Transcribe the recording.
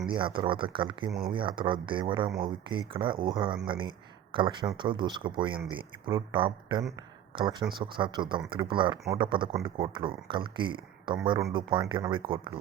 ఆ తర్వాత కల్కి మూవీ, ఆ తర్వాత దేవరా మూవీకి ఇక్కడ ఊహ అందని కలెక్షన్స్తో దూసుకుపోయింది. ఇప్పుడు టాప్ 10 కలెక్షన్స్ ఒకసారి చూద్దాం. RRR 111 కోట్లు, కల్కి 92.80 కోట్లు.